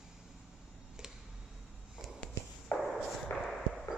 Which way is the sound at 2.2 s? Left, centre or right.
Centre.